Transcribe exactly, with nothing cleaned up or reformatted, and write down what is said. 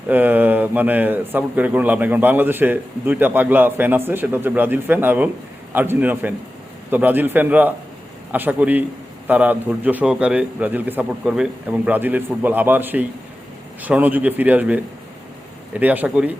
মানে সাপোর্ট করে কোনো লাভ নেই, কারণ বাংলাদেশে দুইটা পাগলা ফ্যান আছে, সেটা হচ্ছে ব্রাজিল ফ্যান এবং আর্জেন্টিনা ফ্যান। তো ব্রাজিল ফ্যানরা আশা করি তারা ধৈর্য সহকারে ব্রাজিলকে সাপোর্ট করবে এবং ব্রাজিলের ফুটবল আবার সেই স্বর্ণযুগে ফিরে আসবে, এটাই আশা করি।